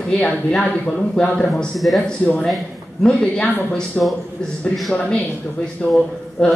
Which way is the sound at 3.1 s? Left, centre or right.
Centre.